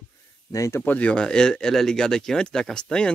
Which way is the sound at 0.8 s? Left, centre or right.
Left.